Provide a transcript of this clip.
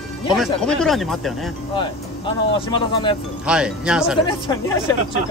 コメント欄にもあったよね。はい、島田さんのやつ。はい、ニャーシャル。島田さんのやつはニャーシャルっていうか。